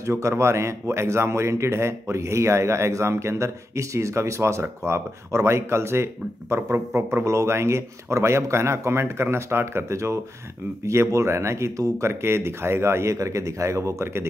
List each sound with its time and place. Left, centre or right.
0.0 s a man's voice: right
12.1 s speech: right